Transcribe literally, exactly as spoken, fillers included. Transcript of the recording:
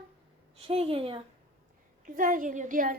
şey geliyor. Güzel geliyor diğer.